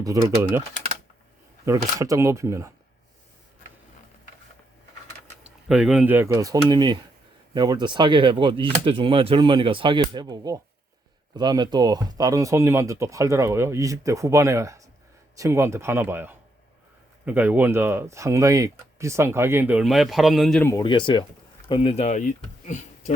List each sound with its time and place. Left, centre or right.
0.0 s speech: centre
1.6 s speech: centre
5.4 s speech: centre; by 23.1 s left